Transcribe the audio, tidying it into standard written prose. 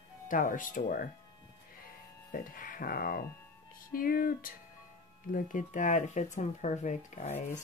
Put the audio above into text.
dollar store. But how cute. Look at that. It fits him perfect, guys.